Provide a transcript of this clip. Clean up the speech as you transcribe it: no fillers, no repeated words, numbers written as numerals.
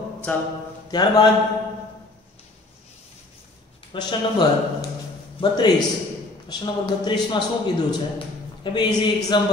ચાલો, ત્યારબાદ પ્રશ્ન નંબર 32. પ્રશ્ન નંબર 32માં શું કીધું છે કે ભાઈ, ઇઝી એક્ઝામ્પલ.